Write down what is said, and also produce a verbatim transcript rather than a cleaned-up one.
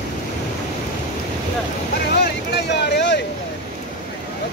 अरे होय, इकडे ये, अरे होय.